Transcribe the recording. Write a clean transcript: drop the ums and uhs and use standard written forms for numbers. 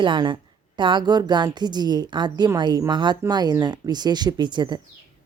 ലാണ് ടാഗോർ ഗാന്ധിജിയെ ആദ്യമായി മഹാത്മാ എന്ന് വിശേഷിപ്പിച്ചത്.